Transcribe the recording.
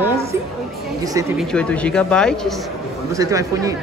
11 de 128 GB. Você tem o iPhone.